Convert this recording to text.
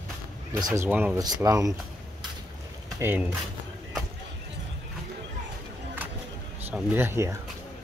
This is one of the slums in Nsambya here.